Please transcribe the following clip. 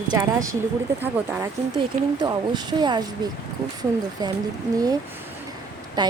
যারা শিলিগুড়িতে থাকো তারা কিন্তু এখানে কিন্তু অবশ্যই আসবে, খুব সুন্দর ফ্যামিলি নিয়ে। টাইম।